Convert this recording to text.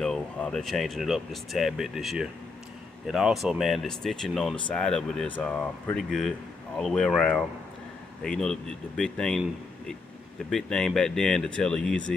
They're changing it up just a tad bit this year. It also, man, the stitching on the side of it is pretty good all the way around. And you know, the big thing back then to tell a Yeezy.